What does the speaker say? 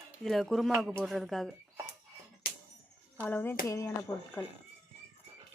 இதில் குருமாவுக்கு போடுறதுக்காக. அவ்வளவுதான் தேவையான பொருட்கள்.